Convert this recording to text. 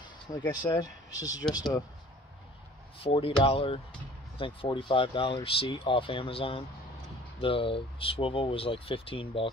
Like I said, this is just a $40, I think $45 seat off Amazon. The swivel was like 15 bucks.